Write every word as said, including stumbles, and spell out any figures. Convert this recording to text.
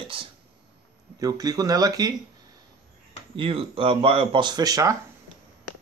Eu clico nela aqui e eu posso fechar.